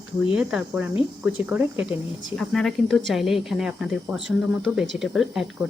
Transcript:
ধুয়ে তারপর আমি কুচি করে কেটে নিয়েছি। আপনারা কিন্তু চাইলে এখানে আপনাদের পছন্দ মতো ভেজিটেবল অ্যাড করতে।